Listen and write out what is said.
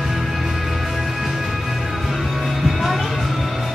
Mommy?